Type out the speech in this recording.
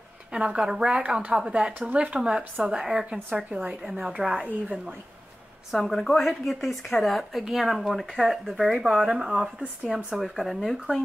And I've got a rack on top of that to lift them up so the air can circulate and they'll dry evenly. So I'm going to go ahead and get these cut up. Again, I'm going to cut the very bottom off of the stem so we've got a new clean